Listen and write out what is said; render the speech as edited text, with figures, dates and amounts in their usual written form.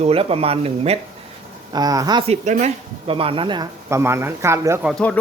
ดูแล้วประมาณ 1 เมตร50ได้ไหมประมาณนั้นนะฮะประมาณนั้นขาดเหลือขอโทษด้วย